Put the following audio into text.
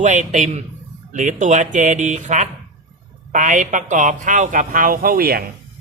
ถ้วยติมหรือตัว JD คลัตช์ ไปประกอบเข้ากับเพลาข้อเหวี่ยง